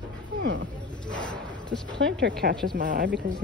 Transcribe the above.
This planter catches my eye because it's